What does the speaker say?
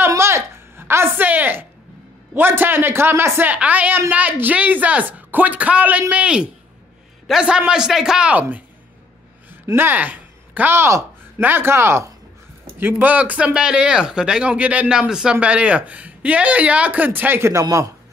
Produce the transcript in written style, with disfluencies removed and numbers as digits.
Much. I said, one time they called me, I said, I am not Jesus. Quit calling me. That's how much they called me. Nah, call, not call. You bug somebody else, because they going to get that number to somebody else. Yeah, I couldn't take it no more.